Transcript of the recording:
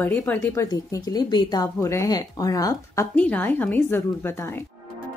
बड़े पर्दे पर देखने के लिए बेताब हो रहे हैं। और आप अपनी राय हमें जरूर बताएं।